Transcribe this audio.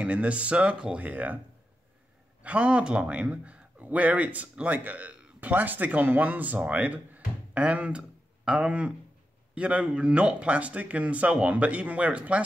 In this circle here, hard line, where it's like plastic on one side and, you know, not plastic and so on, but even where it's plastic.